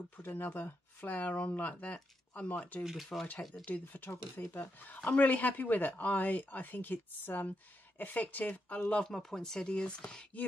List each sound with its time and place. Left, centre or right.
0.2 s speech: left
1.1 s speech: left
2.8 s speech: centre
3.8 s speech: left
9.0 s speech: centre